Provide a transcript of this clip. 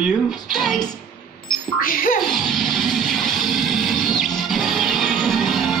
You. Thanks!